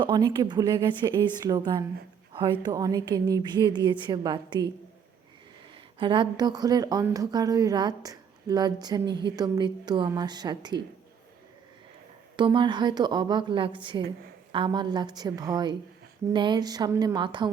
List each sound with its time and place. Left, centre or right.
0.0 s speech: centre
5.7 s speech: centre
12.4 s speech: centre